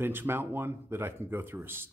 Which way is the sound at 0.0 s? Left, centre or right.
Right.